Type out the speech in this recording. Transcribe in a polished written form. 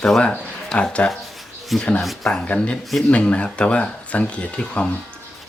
แต่ว่าอาจจะ มีขนาดต่างกันนิดนึงนะครับ แต่ว่าสังเกตที่ความ